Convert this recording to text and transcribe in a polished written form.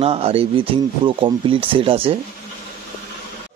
আর everything পুরো complete set আছে।